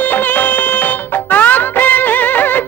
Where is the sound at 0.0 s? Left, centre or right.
Left.